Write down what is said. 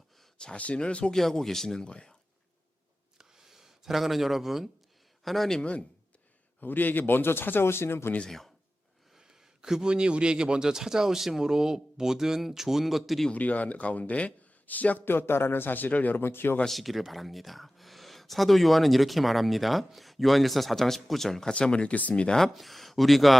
자신을 소개하고 계시는 거예요. 사랑하는 여러분, 하나님은 우리에게 먼저 찾아오시는 분이세요. 그분이 우리에게 먼저 찾아오심으로 모든 좋은 것들이 우리 가운데 시작되었다라는 사실을 여러분 기억하시기를 바랍니다. 사도 요한은 이렇게 말합니다. 요한일서 4장 19절 같이 한번 읽겠습니다. 우리가